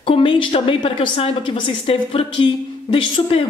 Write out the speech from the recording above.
Comente também para que eu saiba que você esteve por aqui. Deixe sua pergunta.